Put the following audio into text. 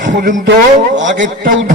পর্যন্ত আগেরটাও।